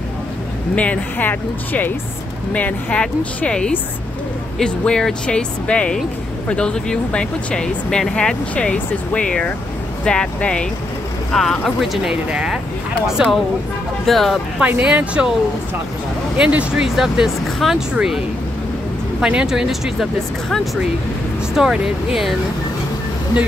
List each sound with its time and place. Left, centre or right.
0.7 s speech: centre
14.0 s speech: centre
14.6 s speech: centre
16.3 s speech: centre
19.2 s speech: centre